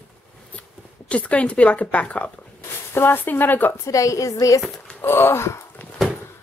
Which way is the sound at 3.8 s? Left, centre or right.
Left.